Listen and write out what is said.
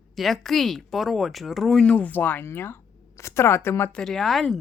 Який породжує руйнування, втрати матеріальні.